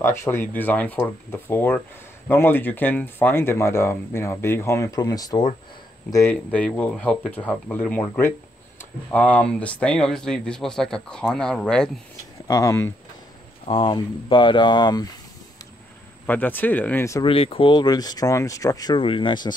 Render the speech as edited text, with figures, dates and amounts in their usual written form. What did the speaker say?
Actually designed for the floor. Normally you can find them at a big home improvement store. They will help you to have a little more grit. The stain, obviously, this was like a Kona red, but that's it. I mean, it's a really cool, really strong structure, really nice and